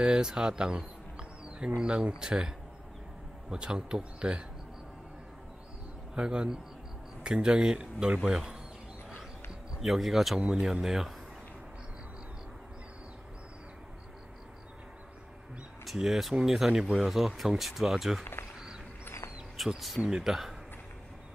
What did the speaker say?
사당, 행랑채, 장독대, 하여간 굉장히 넓어요. 여기가 정문이었네요. 뒤에 속리산이 보여서 경치도 아주 좋습니다.